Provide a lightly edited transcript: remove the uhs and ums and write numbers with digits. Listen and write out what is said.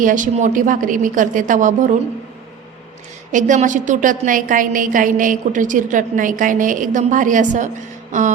अशी मोठी भाकरी मी करते तवा भरून, एकदम अशी तुटत नाही, काही नाही, काही नाही, कुठे चिरटत नाही, काही नाही, एकदम भारी असं.